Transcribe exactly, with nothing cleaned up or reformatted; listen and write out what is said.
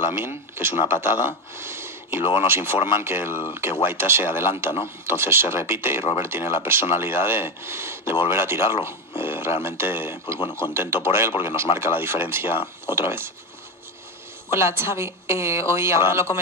Lamine, que es una patada, y luego nos informan que, el, que Guaita se adelanta, ¿no? Entonces se repite y Robert tiene la personalidad de, de volver a tirarlo. Eh, realmente, pues bueno, contento por él porque nos marca la diferencia otra vez. Hola, Xavi. Eh, hoy ahora lo